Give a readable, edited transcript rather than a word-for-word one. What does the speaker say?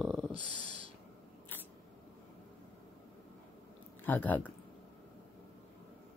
Hug, hug.